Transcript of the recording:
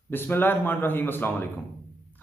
बिस्मिल्लाहिर्रहमानिर्रहीम, अस्सलाम वालेकुम।